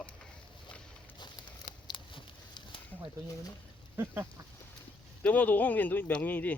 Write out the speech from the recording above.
หอยตัวใหญ่กว่านี้ เดี๋ยวมาดูห้องเวียนตัวแบบนี้ดิ